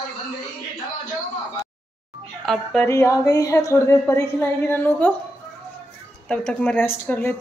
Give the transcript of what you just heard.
अब परी आ गई है, थोड़ी देर परी खिलाएगी नन्नू को, तब तक मैं रेस्ट कर लेती।